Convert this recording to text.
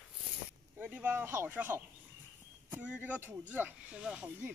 这个地方好是好，就是这个土质啊，现在好硬。